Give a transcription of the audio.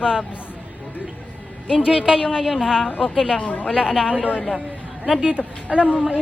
Babs. Enjoy kayo ngayon ha. Okay lang. Wala na ang lola. Nandito. Alam mo,